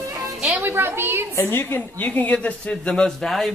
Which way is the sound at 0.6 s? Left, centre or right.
Right.